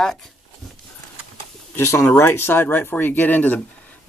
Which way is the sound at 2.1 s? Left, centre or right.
Left.